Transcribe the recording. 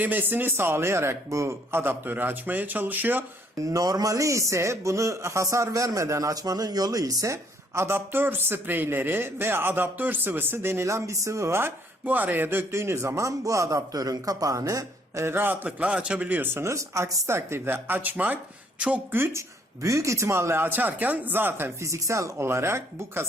Erimesini sağlayarak bu adaptörü açmaya çalışıyor. Normali ise bunu hasar vermeden açmanın yolu ise adaptör spreyleri veya adaptör sıvısı denilen bir sıvı var. Bu araya döktüğünüz zaman bu adaptörün kapağını rahatlıkla açabiliyorsunuz. Aksi takdirde açmak çok güç. Büyük ihtimalle açarken zaten fiziksel olarak bu